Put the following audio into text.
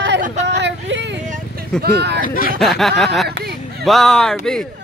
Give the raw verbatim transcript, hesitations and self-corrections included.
Barbie! Barbie! Barbie! Barbie!